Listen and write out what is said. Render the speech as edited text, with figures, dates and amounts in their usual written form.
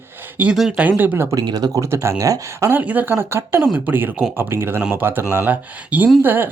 இது time table அப்படிங்கிறத கொடுத்துட்டாங்க. ஆனால் இதற்கான கட்டணம் எப்படி இருக்கும் அப்படிங்கிறத நம்ம பார்த்துடலாம்ல. இந்த